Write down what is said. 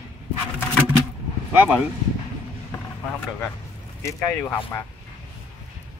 Quá bự. Thôi không được rồi, kiếm cái điêu hồng mà.